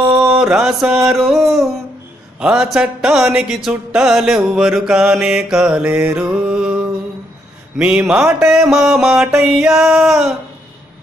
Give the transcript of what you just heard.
రాసారు, ఆ చట్టానికి చుట్టాలెవ్వరు కానే కాలేరు. మీ మాటే మా మాటయ్యా.